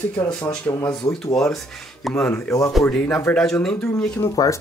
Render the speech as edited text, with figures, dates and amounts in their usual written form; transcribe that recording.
Sei que horas são, acho que é umas 8 horas. E, mano, eu acordei. Na verdade, eu nem dormi aqui no quarto.